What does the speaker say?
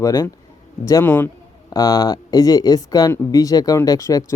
পারেন। যেমন এই যে স্ক্যান 20 অ্যাকাউন্ট 141।